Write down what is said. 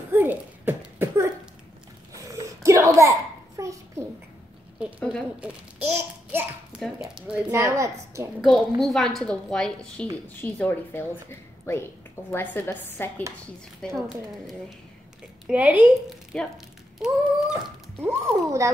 Put it. Put it. Get all that fresh pink. Okay. Yeah. Okay. Now let's get go move on to the white. She's already filled. Like less than a second, she's filled. How dare you? Ready? Yep. Ooh, ooh, that.